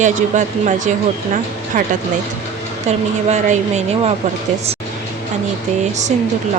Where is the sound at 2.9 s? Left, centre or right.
Right.